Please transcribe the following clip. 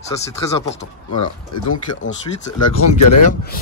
Ça, c'est très important. Voilà. Et donc, ensuite, la grande galère.